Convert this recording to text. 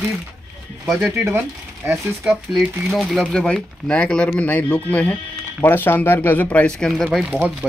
Budgeted one SS का प्लेटिनो gloves है भाई, नए कलर में नए लुक में है, बड़ा शानदार ग्लव्स है। प्राइस के अंदर भाई बहुत।